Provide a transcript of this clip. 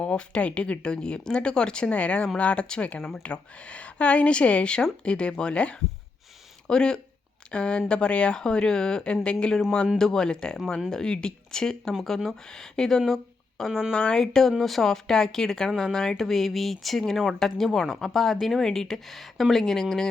സോഫ്റ്റായിട്ട് കിട്ടുകയും ചെയ്യും. എന്നിട്ട് കുറച്ച് നേരം നമ്മൾ അടച്ച് വെക്കണം കേട്ടോ. അതിന് ശേഷം ഇതേപോലെ ഒരു എന്താ പറയുക, ഒരു എന്തെങ്കിലും ഒരു മന്ത് പോലത്തെ മന്ത് ഇടിച്ച് നമുക്കൊന്ന് ഇതൊന്ന് നന്നായിട്ട് ഒന്ന് സോഫ്റ്റാക്കി എടുക്കണം. നന്നായിട്ട് വേവിച്ച് ഇങ്ങനെ ഉടഞ്ഞു പോകണം. അപ്പോൾ അതിന് വേണ്ടിയിട്ട് നമ്മളിങ്ങനെ ഇങ്ങനെ.